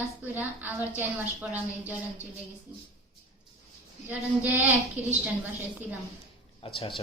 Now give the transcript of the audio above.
কাজ কইরা আবার 4 মাস পর আমি জর্ডান চলে গেছি। জর্ডান যেয়ে এক খ্রিস্টান বাসায় ছিলাম। আচ্ছা।